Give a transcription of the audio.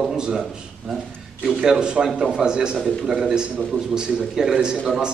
Alguns anos, né? Eu quero só então fazer essa abertura agradecendo a todos vocês aqui, agradecendo a nossa